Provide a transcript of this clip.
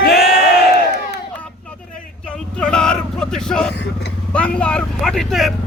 আপনাদের এই যন্ত্রণার প্রতিশোধ বাংলার মাটিতে।